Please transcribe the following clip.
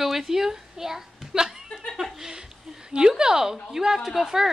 Go with you? Yeah. You go. You have to go first.